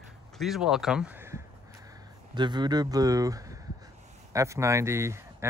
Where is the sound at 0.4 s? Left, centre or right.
Centre.